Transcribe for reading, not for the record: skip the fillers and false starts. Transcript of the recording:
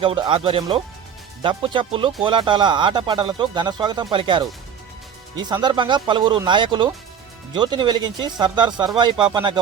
గౌడ్ ఆధ్వర్యంలో డప్పు చప్పుళ్లు, కోలాటాల ఆటపాటలతో ఘనస్వాగతం పలికారు. ఈ సందర్భంగా పలువురు నాయకులు జ్యోతిని వెలిగించి సర్దార్ సర్వాయి పాపన్న.